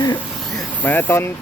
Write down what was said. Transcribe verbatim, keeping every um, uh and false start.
หมายตอน